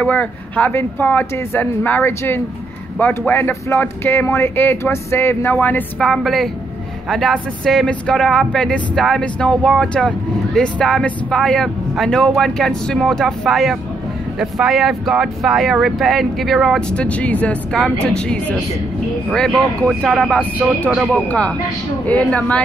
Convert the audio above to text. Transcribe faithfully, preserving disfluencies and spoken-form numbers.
Were having parties and marrying. But when the flood came, only eight were saved, Noah and his family. And that's the same is gonna happen. This time is no water. This time is fire. And no one can swim out of fire. The fire of God, fire. Repent. Give your hearts to Jesus. Come to Jesus. In the mighty